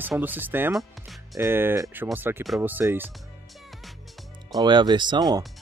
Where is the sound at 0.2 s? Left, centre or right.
Right.